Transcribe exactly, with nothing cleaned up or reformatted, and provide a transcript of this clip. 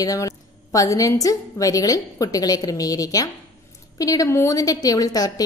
നമ്മൾ പതിനഞ്ച് വരികളിൽ കുട്ടികളെ ക്രമീകരിക്കാം. പിന്നീട് മൂന്നിന്റെ ടേബിളിൽ തേർട്ടി.